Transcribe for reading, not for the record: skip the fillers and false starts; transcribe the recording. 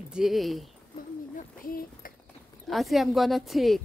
Day. Mommy, not pick. I say I'm gonna take.